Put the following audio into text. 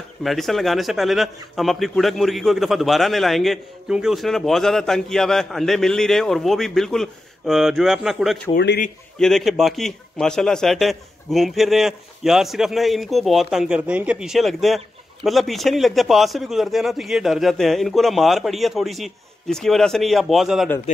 Medicine लगाने से पहले ना हम अपनी कुड़क मुर्गी को एक दफ़ा दोबारा नहलाएंगे, क्योंकि उसने ना बहुत ज़्यादा तंग किया हुआ है, अंडे मिल नहीं रहे और वो भी बिल्कुल जो है अपना कुड़क छोड़ नहीं रही। ये देखें बाकी माशाल्लाह सेट है, घूम फिर रहे हैं यार। सिर्फ ना इनको बहुत तंग करते हैं, इनके पीछे लगते हैं, मतलब पीछे नहीं लगते, पास से भी गुजरते हैं ना तो ये डर जाते हैं। इनको ना मार पड़ी है थोड़ी सी, जिसकी वजह से नहीं ये बहुत ज़्यादा डरते हैं।